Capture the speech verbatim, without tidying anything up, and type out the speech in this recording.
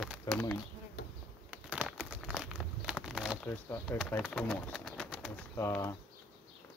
Săptămâni. Ăsta, ăsta e frumos. Ăsta.